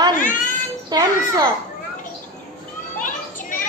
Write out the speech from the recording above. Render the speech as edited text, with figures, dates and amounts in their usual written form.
Tens.